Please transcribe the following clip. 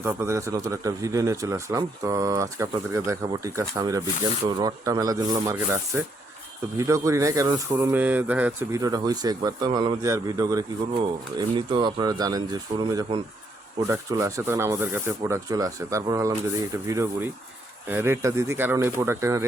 তো আপনাদের কাছে নতুন একটা ভিডিও নিয়ে চলে আসলাম। তো আজকে আপনাদেরকে দেখাবো টিকা সামিরা বিজ্ঞান। তো রডটা মেলা দিন হলো মার্কেটে আসছে, তো ভিডিও করি নাই, কারণ শোরুমে দেখা যাচ্ছে ভিডিওটা হয়েছে একবার। তো ভাবলাম যে আর ভিডিও করে কী করবো, এমনি তো আপনারা জানেন যে শোরুমে যখন প্রোডাক্ট চলে আসে তখন আমাদের কাছে প্রোডাক্ট চলে আসে। তারপর ভাবলাম যদি একটা ভিডিও করি, রেটটা দিতি, কারণ এই প্রোডাক্টটা।